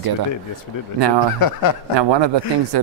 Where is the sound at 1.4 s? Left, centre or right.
Left.